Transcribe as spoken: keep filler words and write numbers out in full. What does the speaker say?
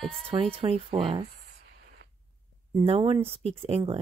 It's twenty twenty-four. No one speaks English.